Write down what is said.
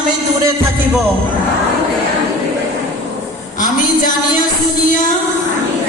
আমি দূরে থাকিব। আমি জানিয়া শুনিয়া।